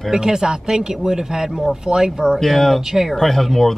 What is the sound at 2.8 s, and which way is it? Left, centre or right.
Speech, centre.